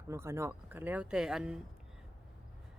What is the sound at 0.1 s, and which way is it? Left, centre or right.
Speech, centre.